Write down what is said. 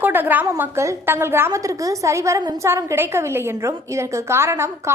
கோட்ட கிராம மக்கள் தங்கள் கிராமத்திற்கு சரிவர மின்சாரம் கிடைக்கவில்லை என்றும் இதற்கு காரணம்.